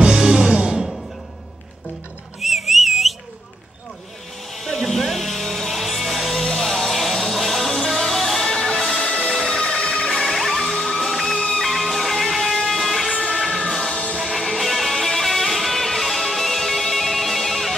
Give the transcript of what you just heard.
Thank you, friend.